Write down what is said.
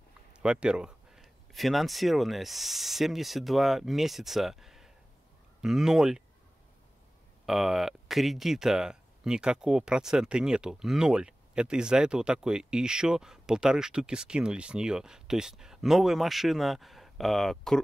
Во-первых, финансированная 72 месяца, 0 кредита, никакого процента нету, 0. Это из-за этого такое. И еще полторы штуки скинули с нее. То есть новая машина,